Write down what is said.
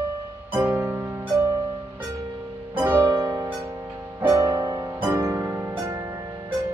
(no speech)